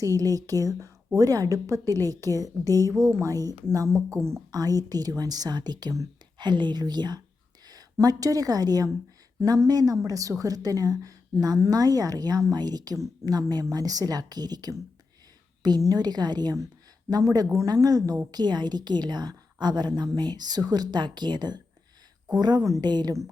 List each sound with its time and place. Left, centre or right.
0.0 s a woman's voice: right
4.5 s a woman's voice: right
7.9 s a woman's voice: right
15.8 s a woman's voice: right
18.3 s a woman's voice: right